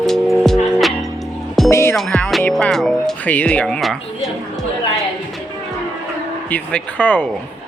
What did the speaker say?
นี่รองเท้าอันนี้เปล่าสีเหลืองเหรอ สีเหลืองคืออะไรอ่ะ รีไซเคิล